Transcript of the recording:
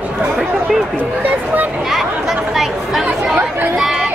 Take a baby. This one that looks like some sort of that.